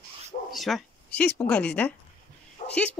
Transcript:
Все, все испугались, да? Все испугались.